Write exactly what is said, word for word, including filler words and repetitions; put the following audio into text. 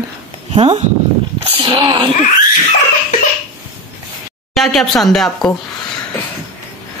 हाँ, क्या क्या पसंद है आपको?